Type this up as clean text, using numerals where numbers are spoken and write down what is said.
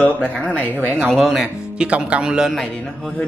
Được, để thẳng cái này có vẻ ngầu hơn nè, chứ cong cong lên này thì nó hơi hơi.